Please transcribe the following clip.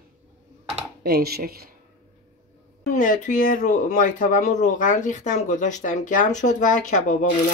به این شکل. توی مایتابم روغن ریختم، گذاشتم گرم شد و کبابامون.